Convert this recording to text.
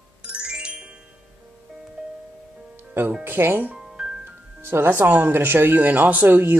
Okay, so that's all I'm going to show you. And also you